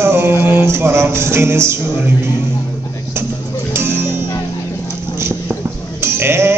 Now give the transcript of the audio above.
Know if what I'm feeling's truly real.